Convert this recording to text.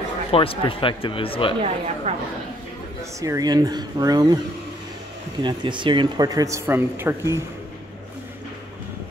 Horse perspective is what? Yeah, probably. Assyrian room. Looking at the Assyrian portraits from Turkey.